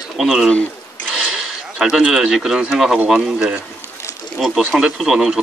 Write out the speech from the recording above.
오늘은 잘 던져야지 그런 생각하고 갔는데 오늘 또 상대 투수가 너무 좋.